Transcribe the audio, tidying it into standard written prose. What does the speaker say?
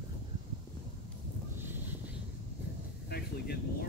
Actually getting warm.